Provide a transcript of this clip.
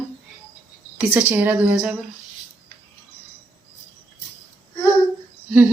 तिचा चेहरा धुवायचा बरं.